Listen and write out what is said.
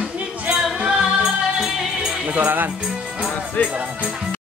Ini sorangan. Asik.